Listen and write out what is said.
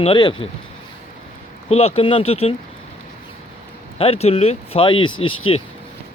Bunları yapıyor. Kul hakkından tutun. Her türlü faiz, içki.